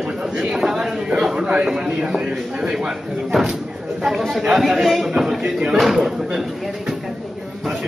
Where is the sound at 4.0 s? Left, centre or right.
Centre.